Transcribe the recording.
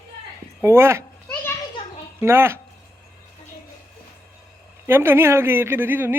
હોવે ના, એમ તો નહીં હળગી એટલી બધી તો નહીં.